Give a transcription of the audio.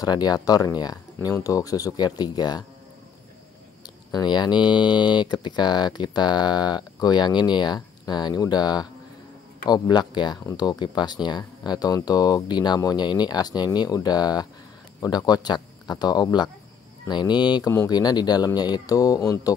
Radiator ini ya. Ini untuk Suzuki Ertiga. Nah ya, ini ketika kita goyangin ya. Nah, ini udah oblak ya untuk kipasnya, atau untuk dinamonya ini asnya ini udah kocak atau oblak. Nah, ini kemungkinan di dalamnya itu untuk